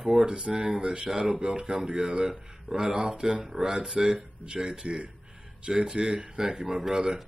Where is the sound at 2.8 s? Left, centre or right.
Right.